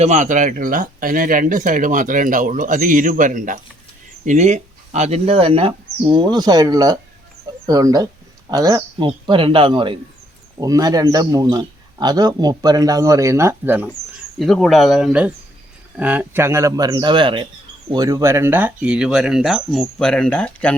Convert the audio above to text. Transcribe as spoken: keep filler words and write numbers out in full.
മാത്രമായിട്ടുള്ള അതിന് രണ്ട് സൈഡ് മാത്രമേ ഉണ്ടാവുള്ളൂ, അത് ഇരുപരണ്ട. ഇനി അതിന്റെ തന്നെ മൂന്ന് സൈഡുള്ള ഇതുണ്ട്, അത് മുപ്പരണ്ട എന്ന് പറയും. ഒന്ന് രണ്ട് മൂന്ന്, അത് മുപ്പരണ്ട എന്ന് പറയുന്ന ഇതാണ്. ഇത് കൂടാതെ കണ്ട് ചങ്ങലം പരണ്ട വേറെ, ഒരു പരണ്ട, ഇരുപരണ്ട, മുപ്പരണ്ട, ചങ്ങ.